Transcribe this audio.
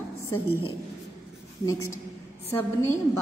सही है। नेक्स्ट, सबने।